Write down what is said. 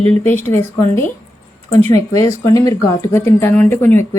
వెల్లుల్లి పేస్ట్ వేసుకోండి, కొంచెం ఎక్కువ వేసుకోండి. మీరు ఘాటుగా తింటాను అంటే కొంచెం ఎక్కువ.